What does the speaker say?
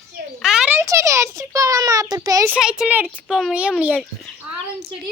Orange செடி எடுத்துட்டு போகலாமா? அப்புறம் பெருசாயிடுச்சுன்னா எடுத்துட்டு போக முடியாது. ஆரஞ்சு செடி.